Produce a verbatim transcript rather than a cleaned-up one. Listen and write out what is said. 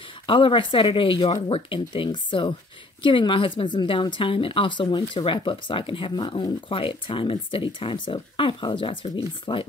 All of our Saturday yard work and things. So giving my husband some downtime and also wanting to wrap up so I can have my own quiet time and study time. So I apologize for being slightly